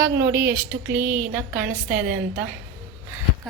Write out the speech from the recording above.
ಇವಾಗ ನೋಡಿ ಎಷ್ಟು ಕ್ಲೀನಾಗಿ ಕಾಣಿಸ್ತಾ ಇದೆ ಅಂತ.